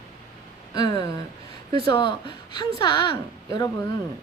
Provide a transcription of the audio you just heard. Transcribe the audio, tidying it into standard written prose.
그래서 항상 여러분.